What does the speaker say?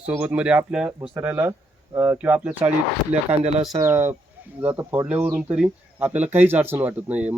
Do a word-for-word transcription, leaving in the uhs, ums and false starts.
सोबत मध्ये आपल्या भुसाऱ्याला अं, किंवा आपल्या चाळीतल्या कांद्याला स आता फोडल्यावरून तरी आपल्याला काहीच अडचण वाटत नाही.